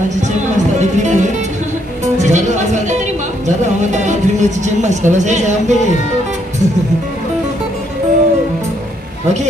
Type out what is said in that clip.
Cincin emas tak diterima eh. Cincin emas pun tak terima. Jarang orang tak nak terima cincin emas. Kalau saya, saya ambil. Okey.